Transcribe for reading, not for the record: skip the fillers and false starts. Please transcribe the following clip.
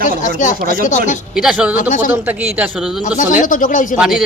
আজকে তো এটা ষড়যন্ত্র প্রথম থেকে এটা ষড়যন্ত্র চলে। তো ঝগড়া হয়েছে। পার্টির।